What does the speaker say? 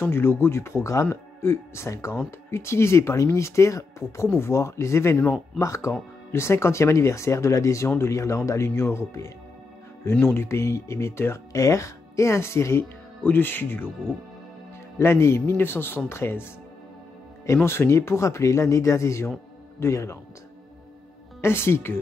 Du logo du programme E50, utilisé par les ministères pour promouvoir les événements marquant le 50e anniversaire de l'adhésion de l'Irlande à l'Union européenne. Le nom du pays émetteur R est inséré au-dessus du logo. L'année 1973 est mentionnée pour rappeler l'année d'adhésion de l'Irlande, ainsi que